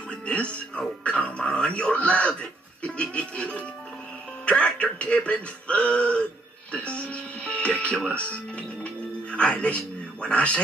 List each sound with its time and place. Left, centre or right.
0.1 s music: left
0.7 s speech: left